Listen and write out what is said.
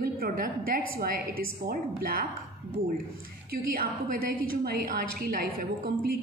Product, that's why it is called black gold. क्योंकि आपको पता है कि जो हमारी आज की लाइफ है वो कंप्लीट।